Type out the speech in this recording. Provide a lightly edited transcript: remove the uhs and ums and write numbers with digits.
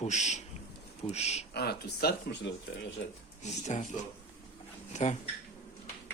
Push. Push. А, тут старт, можливо, треба нажати. Старт. Так.